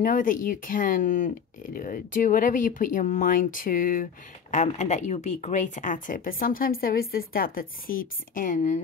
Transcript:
Know that you can do whatever you put your mind to, and that you'll be great at it. But sometimes there is this doubt that seeps in, and